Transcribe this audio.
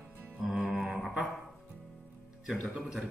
Apa? Jam 1 mencari.